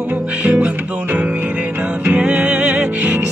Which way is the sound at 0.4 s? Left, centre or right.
Right.